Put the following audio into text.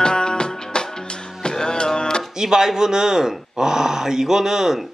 이 vibe는 와, 이거는.